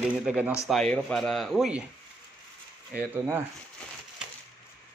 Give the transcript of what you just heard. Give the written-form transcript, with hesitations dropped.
Lagyan nyo talaga ng styro para, uy! Eto na.